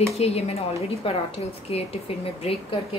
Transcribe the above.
देखिए ये मैंने ऑलरेडी पराठे उसके टिफ़िन में ब्रेक करके।